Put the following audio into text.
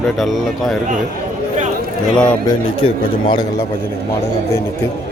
அப்படியே டல்லாக தான் இருக்குது. இதெல்லாம் அப்படியே நிற்கிது. கொஞ்சம் மாடுங்கள்லாம் கொஞ்சம் மாடுங்க அப்படியே நிற்கிது.